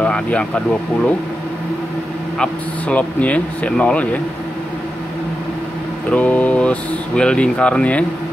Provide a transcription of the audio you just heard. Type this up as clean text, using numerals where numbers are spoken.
Di angka 20, up slope-nya C0 ya. Terus welding current-nya.